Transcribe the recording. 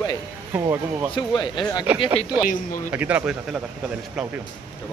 ¿Cómo va? ¿Cómo va? Subway. Aquí tienes que ir tú. Aquí te la puedes hacer la tarjeta del Splau, tío.